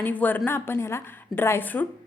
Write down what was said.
आणि वरनं आपण ह्याला ड्रायफ्रूट.